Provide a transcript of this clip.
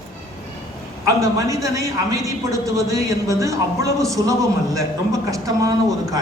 அந்த மனிதனை அமைதிப்படுத்துவது என்பது அவ்வளவு சுலபம் அல்ல, ரொம்ப கஷ்டமான ஒரு காரியம்.